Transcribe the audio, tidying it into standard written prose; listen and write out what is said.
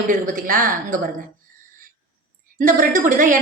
எப்படி இருக்குது பார்த்தீங்களா? இங்கே பாருங்கள், இந்த பிரெட்டு பொடி தான்.